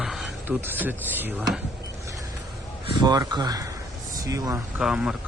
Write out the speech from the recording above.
Тут все ціле. Фарка ціла, камерка.